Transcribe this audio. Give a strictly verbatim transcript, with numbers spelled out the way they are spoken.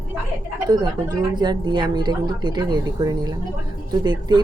তো দেখো, জোর জার দিয়ে আমি এটা কিন্তু কেটে রেডি করে নিলাম। তো দেখতেই।